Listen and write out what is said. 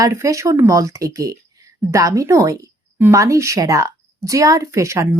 আর fashion মল থেকে। দামি নয়, মানে সেরা, JR fashion.